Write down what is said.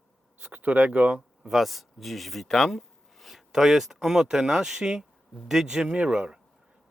Z którego Was dziś witam. To jest Omotenashi DigiMirror.